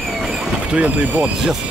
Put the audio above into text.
Këtu janë tu i bo të gjithë.